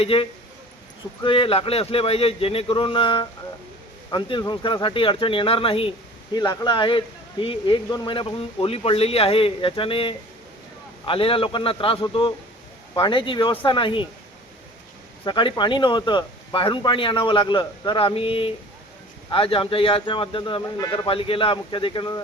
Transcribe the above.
पाहिजे, सुके लाकडे असले पाहिजे, जेणेकरून अंतिम संस्कारासाठी अडचण येणार नाही. ही लाकडं आहेत, ही 1-2 महिन्यापासून ओली पडलेली आहे. याच्याने आलेल्या लोकांना त्रास होतो. पाण्याची व्यवस्था नाही. सकाळी पाणी नव्हतं, बाहेरून पाणी आणावं लागलं. तर आम्ही आज आमच्या याच्या माध्यमातून आम्ही नगरपालिकेला, मुख्याधिकाऱ्यांना.